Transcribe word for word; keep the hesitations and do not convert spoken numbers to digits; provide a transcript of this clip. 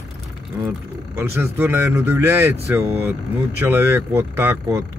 Вот, большинство, наверное, удивляется, вот, ну, человек вот так вот.